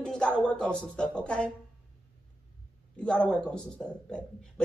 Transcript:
You just gotta work on some stuff, okay? You gotta work on some stuff, baby. But